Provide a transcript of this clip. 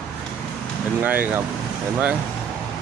เป็นไงครับ เห็นไหม